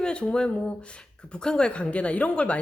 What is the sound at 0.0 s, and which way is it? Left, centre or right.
Speech, left.